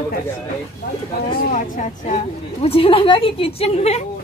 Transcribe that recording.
ओ अच्छा अच्छा, मुझे लगा कि किचन में।